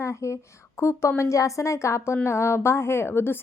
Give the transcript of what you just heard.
आहे. खूप म्हणजे असं नाही का आपण बाहेर दुसऱ्या.